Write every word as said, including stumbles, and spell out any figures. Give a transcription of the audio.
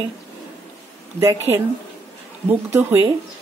দেখেন মুগ্ধ হয়ে।